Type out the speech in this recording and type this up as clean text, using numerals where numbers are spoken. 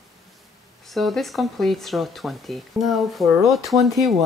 So this completes row 20. Now for row 21,